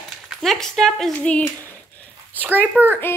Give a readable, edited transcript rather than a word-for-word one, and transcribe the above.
Next step is the scraper.